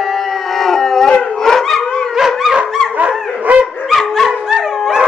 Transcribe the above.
(no speech)